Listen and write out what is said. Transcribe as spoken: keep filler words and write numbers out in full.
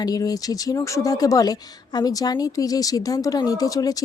দাঁড়িয়ে রয়েছে। ঝিনুক সুধাকে বলে, আমি জানি তুই যে সিদ্ধান্তটা নিতে চলেছিস।